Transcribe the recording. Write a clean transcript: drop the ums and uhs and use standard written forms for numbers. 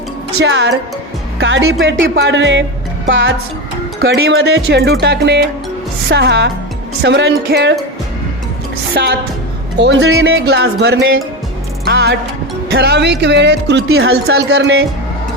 4, काडीपेटी पाडणे. 5, कडीमध्ये चेंडू टाकणे. 6, समरण खेळ. 7, ओंजळीने ग्लास भरणे. 8, ठराविक वेळेत कृती हालचाल करणे.